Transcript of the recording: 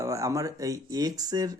আমার এই এক্স এর।